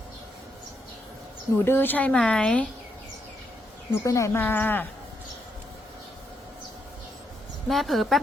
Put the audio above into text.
หนูดื้อใช่ไหม หนูไปไหนมา แม่เผลอแป๊บ